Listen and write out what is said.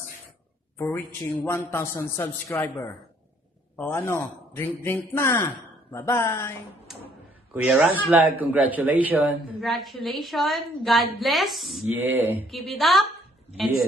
For reaching 1,000 subscriber. O ano, drink drink na. Bye-bye! Kuya Rans Vlog, congratulations. Congratulations. God bless. Yeah. Keep it up. And